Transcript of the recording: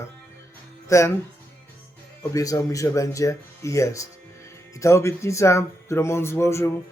Ten obiecał mi, że będzie i jest. I ta obietnica, którą on złożył,